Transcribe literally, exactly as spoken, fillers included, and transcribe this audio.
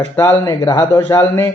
కష్టాలని, గ్రహదోషాలని.